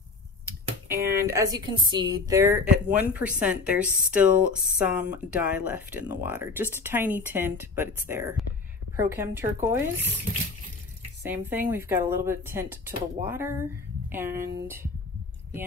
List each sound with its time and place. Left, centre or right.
0.8 s a woman's voice: centre
11.2 s speech: centre